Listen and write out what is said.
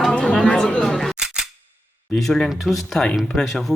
바나나집입니다. 미슐랭 2스타 impression.